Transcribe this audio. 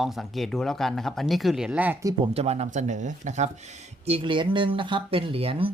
ลองสังเกตดูแล้วกันนะครับ อันนี้คือเหรียญแรกที่ผมจะมานำเสนอนะครับ อีกเหรียญหนึ่งนะครับเป็นเหรียญ